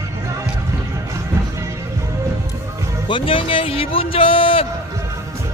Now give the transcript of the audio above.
권영의 2분 전.